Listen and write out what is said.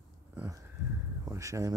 What a shame.